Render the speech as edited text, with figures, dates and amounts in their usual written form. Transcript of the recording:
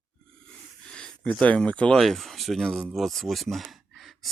Вітаю, Миколаїв. Сьогодні 28.